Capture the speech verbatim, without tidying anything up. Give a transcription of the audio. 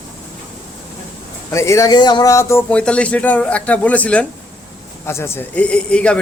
মানে এর আগে আমরা তো পঁয়তাল্লিশ লিটার একটা বলেছিলেন। আচ্ছা আচ্ছা, এই এই- এই গাভী।